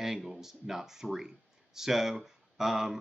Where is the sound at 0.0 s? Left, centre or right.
Centre.